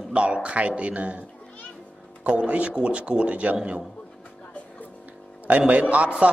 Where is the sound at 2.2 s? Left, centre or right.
Right.